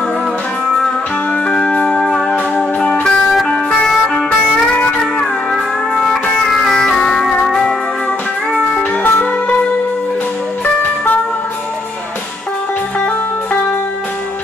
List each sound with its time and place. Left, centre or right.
1.6 s music: left
2.0 s music: centre
5.5 s music: centre
9.0 s music: left